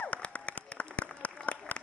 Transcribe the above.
Thank you so much. Welcome.